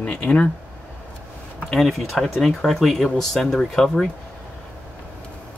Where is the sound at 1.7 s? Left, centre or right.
Centre.